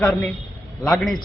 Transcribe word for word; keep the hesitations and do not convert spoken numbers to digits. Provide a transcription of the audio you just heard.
લાગણી.